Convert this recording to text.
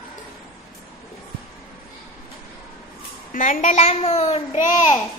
மண்டலம் 3.